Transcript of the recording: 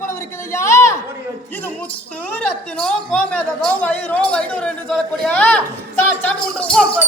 இருக்குது ஐயா. இது முத்து ரத்தினம் கோமேதகம் வைரம் வைடூர் என்று சொல்லக்கூடிய சாட்சாத் ஒன்று.